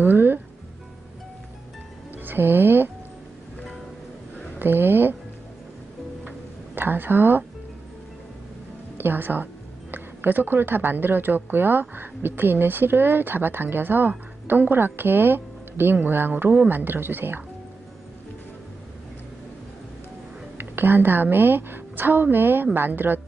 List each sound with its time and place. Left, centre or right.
0.0 s speech: right
2.2 s speech: right
4.6 s a sound: right
6.7 s a woman's voice: right
8.9 s speech: right
20.5 s a woman's voice: right